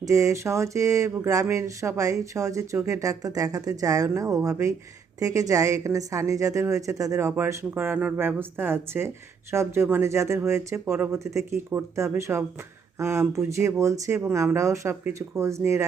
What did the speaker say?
যে সহজে গ্রামের সবাই সহজে চোখের ডাক্তার দেখাতে যায়ও না, ওভাবেই থেকে যায়। এখানে ছানি যাদের হয়েছে তাদের অপারেশন করানোর ব্যবস্থা আছে, সব মানে যাদের হয়েছে পরবর্তীতে কি করতে হবে সব বুঝিয়ে বলছে এবং আমরাও সব কিছু খোঁজ নিয়ে।